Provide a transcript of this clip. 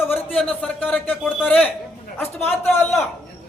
ವರದಿಯನ್ನು ಸರ್ಕಾರಕ್ಕೆ ಕೊಡ್ತಾರೆ. ಅಷ್ಟು ಮಾತ್ರ ಅಲ್ಲ.